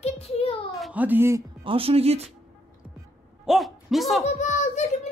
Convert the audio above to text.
Gidiyor. Hadi al şunu git. Oh Nisa. Baba aldı gibi.